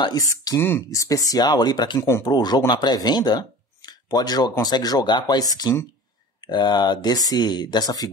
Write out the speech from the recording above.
Skin especial ali para quem comprou o jogo na pré-venda, né? Consegue jogar com a skin dessa figura.